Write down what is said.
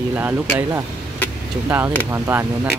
Thì là lúc đấy là chúng ta có thể hoàn toàn chúng ta.